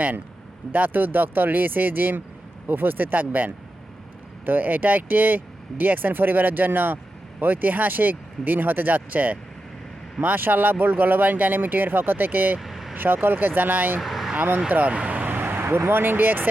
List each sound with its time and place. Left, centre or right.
0.7 s speech: right
12.5 s vehicle: centre
13.2 s speech: right
14.0 s vehicle: centre
14.8 s speech: right